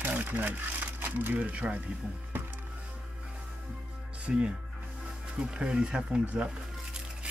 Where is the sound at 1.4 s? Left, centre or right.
Right.